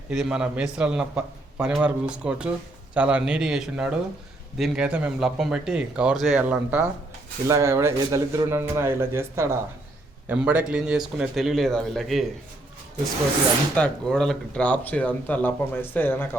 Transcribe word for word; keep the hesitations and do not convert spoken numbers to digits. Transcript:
ఇది మన మేస్త్రాల ప- పని వరకు చూసుకోవచ్చు, చాలా నీట్గా చేసి ఉన్నాడు. దీనికైతే మేము లప్పం పెట్టి కవర్ చేయాలంట. ఇలాగ ఎవడ ఏ దళిద్రుడన్నా ఇలా చేస్తాడా? ఎంబడే క్లీన్ చేసుకునే తెలివి లేదా వీళ్ళకి? చూసుకోవచ్చు, ఇదంతా గోడలకు డ్రాప్స్, ఇదంతా లప్పం వేస్తే ఏదైనా.